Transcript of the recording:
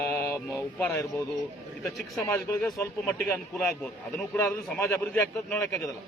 ಉಪ್ಪಾರ ಇರ್ಬೋದು, ಇಂಥ ಚಿಕ್ಕ ಸಮಾಜಗಳಿಗೆ ಸ್ವಲ್ಪ ಮಟ್ಟಿಗೆ ಅನುಕೂಲ ಆಗ್ಬೋದು. ಅದನ್ನು ಕೂಡ ಅದನ್ನು ಸಮಾಜ ಅಭಿವೃದ್ಧಿ ಆಗ್ತದೆ ನೋಡೋಕ್ಕಾಗೋದಿಲ್ಲ.